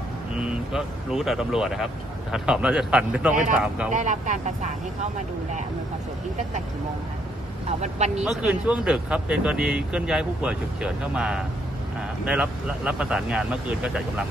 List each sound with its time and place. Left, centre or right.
0.4 s speech: centre
3.9 s speech: right
8.2 s speech: centre